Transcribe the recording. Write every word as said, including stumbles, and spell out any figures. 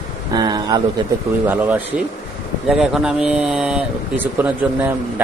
আলু খেতে খুবই ভালোবাসি। যাক, এখন আমি কিছুক্ষণের জন্য।